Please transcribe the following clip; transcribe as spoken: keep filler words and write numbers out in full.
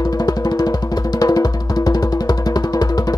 (no speech)